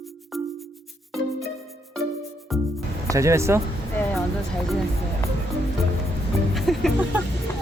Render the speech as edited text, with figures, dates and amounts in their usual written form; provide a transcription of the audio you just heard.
잘 지냈어? 네, 완전 잘 지냈어요.